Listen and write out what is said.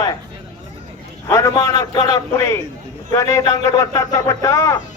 हनुमान आखाडा पुणे, गणेश दांगट वस्तादचा पट्टा.